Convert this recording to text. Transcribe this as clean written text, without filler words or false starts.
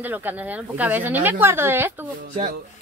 De lo que anda haciendo, porque a veces ni me acuerdo de esto.